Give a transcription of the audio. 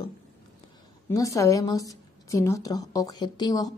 No sabemos si nuestros objetivos.